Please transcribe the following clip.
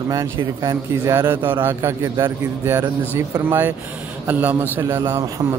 हरमैन शरीफैन की ज़ियारत और आका के दर की ज़ियारत नसीब फरमाए। अल्लाहुम्मा सल्ली अला मुहम्मद।